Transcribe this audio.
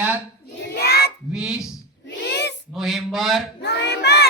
जिल्ह्यात 20 20 November. November.